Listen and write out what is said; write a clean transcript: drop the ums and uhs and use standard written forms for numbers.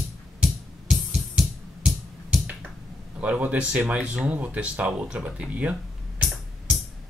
Agora eu vou descer mais um, vou testar outra bateria.